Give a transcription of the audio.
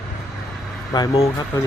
บ่ายโมงครับตอนนี้